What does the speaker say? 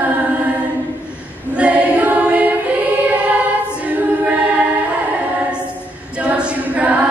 Lay your weary head to rest. Don't you cry.